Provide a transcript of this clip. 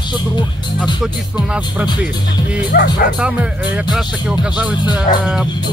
Хто друг, а хто дійсно в нас брати. І братами якраз таки оказалися.